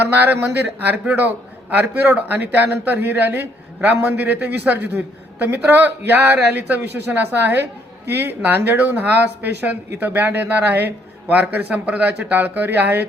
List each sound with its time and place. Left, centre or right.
0.0 s speech: right